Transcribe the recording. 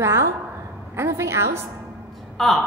Well, anything else? Ah.